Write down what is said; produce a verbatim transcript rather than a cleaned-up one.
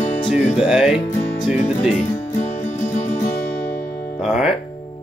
To the A to the D. All right.